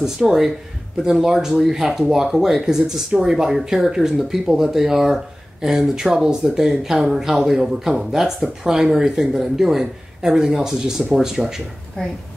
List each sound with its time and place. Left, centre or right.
0.0 s speech: centre
12.0 s speech: centre